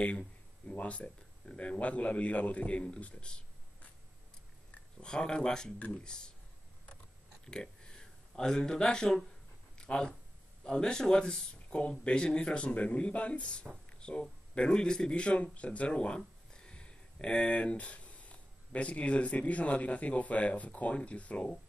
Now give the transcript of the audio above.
Game in one step, and then what will I believe about the game in two steps? So how can we actually do this? Okay, as an introduction, I'll mention what is called Bayesian inference on Bernoulli bandits. So Bernoulli distribution set 0, 1, and basically is a distribution that you can think of a coin that you throw.